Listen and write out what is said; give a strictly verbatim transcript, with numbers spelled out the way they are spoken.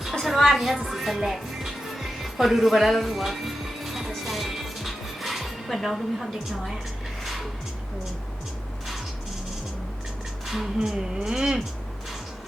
เพราะฉันว่าอันนี้น่าจะซีซั่นแรก พอดูดูไปแล้วรู้สึกว่า น่าจะใช่ เหมือนน้องดูมีความเด็กน้อยอ่ะ อือหือ